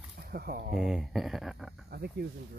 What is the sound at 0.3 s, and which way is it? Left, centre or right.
Speech, right.